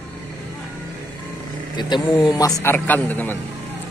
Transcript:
Ketemu Mas Arkan, teman-teman.